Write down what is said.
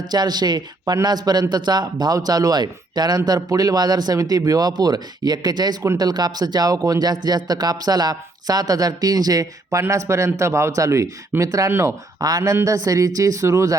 450पर्यंतचा भाव चालू आहे. त्यानंतर पुढील बाजार समिती भिवापूर, 41 क्विंटल कापसाची आवक होऊन जास्तीत जास्त कापसाला 7350पर्यंत भाव चालू आहे. मित्रांनो, आनंद सरीची सुरू.